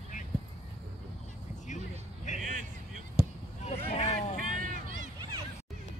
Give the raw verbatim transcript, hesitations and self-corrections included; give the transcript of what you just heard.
Good ball.